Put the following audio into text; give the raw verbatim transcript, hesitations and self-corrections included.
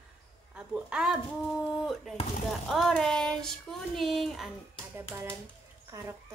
abu-abu dan juga orange, kuning, ada balon karakter.